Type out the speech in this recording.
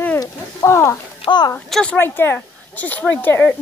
Oh, just right there. Just right there.